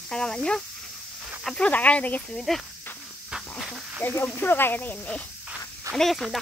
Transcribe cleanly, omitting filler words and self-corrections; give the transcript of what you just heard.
잠깐만요. 앞으로 나가야 되겠습니다. 옆으로 가야 되겠네. 안 되겠습니다.